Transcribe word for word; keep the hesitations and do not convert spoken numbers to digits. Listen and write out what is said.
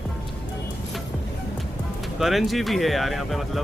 करंजी भी है यार यहाँ पे, मतलब।